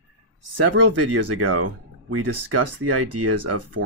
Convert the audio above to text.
Several videos ago, we discussed the ideas of